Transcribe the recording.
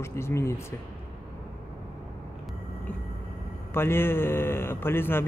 Может измениться. Полезно.